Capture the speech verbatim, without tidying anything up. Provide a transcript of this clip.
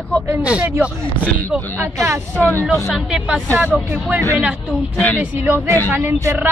En serio, sigo acá, son los antepasados que vuelven hasta ustedes y los dejan enterrados.